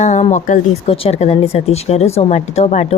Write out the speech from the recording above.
మొక్కలు తీసుకొచ్చారు కదండి సతీష్ గారు. సో మట్టితో పాటు